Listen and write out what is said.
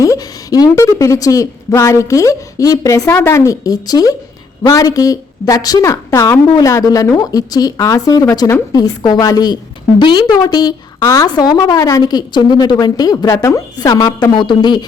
ఇంటికి పిలిచి వారికి ఈ ప్రసాదాన్ని ఇచ్చి వారికి దక్షిణ తాంబూలాదులను ఇచ్చి ఆశీర్వచనం తీసుకోవాలి. దీంతోటి ఆ సోమవారానికి చెందినటువంటి వ్రతం సమాప్తమవుతుంది.